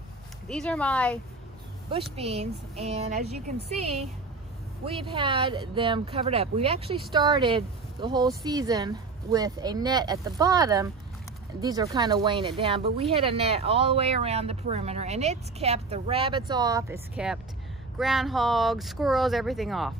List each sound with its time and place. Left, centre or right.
0.5 s speech: centre
2.1 s speech: centre